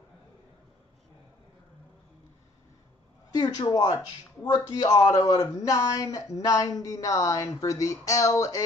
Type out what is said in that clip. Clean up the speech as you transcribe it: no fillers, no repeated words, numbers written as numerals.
Future Watch, rookie auto out of 999 for the LA